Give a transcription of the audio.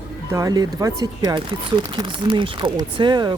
Далі 25% знижка. О, це